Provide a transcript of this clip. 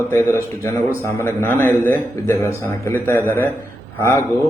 35ರಷ್ಟು ಜನಗಳು ಸಾಮಾನ್ಯ ಜ್ಞಾನ ಇಲ್ಲದೆ ವಿದ್ಯಾಭ್ಯಾಸನ ಕಲಿತಾ ಇದ್ದಾರೆ. ಹಾಗೂ.